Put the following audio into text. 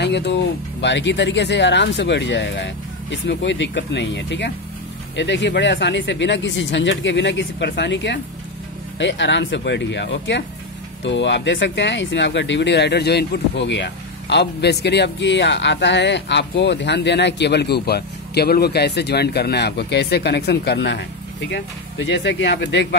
तो बारीकी तरीके से आराम से बैठ जाएगा, इसमें कोई दिक्कत नहीं है, ठीक है। ये देखिए बड़े आसानी से बिना किसी झंझट के, बिना किसी परेशानी के ये आराम से बैठ गया। ओके, तो आप देख सकते हैं इसमें आपका डीवीडी राइटर जो इनपुट हो गया। अब बेसिकली आपकी आता है, आपको ध्यान देना है केबल के ऊपर, केबल को कैसे ज्वाइंट करना है, आपको कैसे कनेक्शन करना है, ठीक है। तो जैसे कि यहाँ पे देख पा